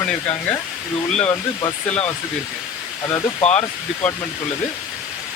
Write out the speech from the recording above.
பண்ணியிருக்காங்க. இது உள்ளே வந்து பஸ் எல்லாம் வசதி இருக்குது. அதாவது ஃபாரஸ்ட் டிபார்ட்மெண்ட் உள்ளது.